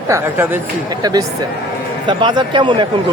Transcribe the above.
একটা বেচছি। একটা বেচছে। তা বাজার কেমন এখন?